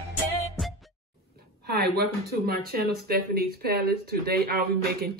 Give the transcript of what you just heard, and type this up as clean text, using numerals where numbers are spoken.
Hi, welcome to my channel, Stephanie's Palace. Today I'll be making